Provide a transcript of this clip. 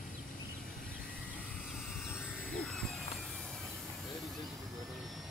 Very sensitive.